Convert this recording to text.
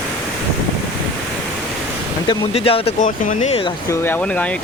అంటే ముందు జాగ్రత్త కోసమని అసలు ఎవరిని కానీ.